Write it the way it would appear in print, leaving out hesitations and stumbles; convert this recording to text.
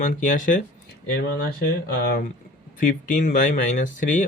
মান কি আসে? এর মান আসে 15 বাই -3।